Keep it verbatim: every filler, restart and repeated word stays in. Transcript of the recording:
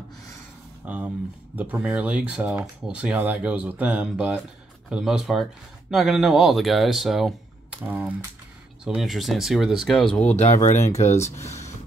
Um, the Premier League, so we'll see how that goes with them. But for the most part, not gonna know all the guys, so, um, so it'll be interesting to see where this goes. But we'll dive right in 'cause